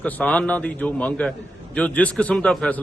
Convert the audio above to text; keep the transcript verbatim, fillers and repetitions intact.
کساناں دی جو منگ ہے، جو جس قسم دا فیصلہ۔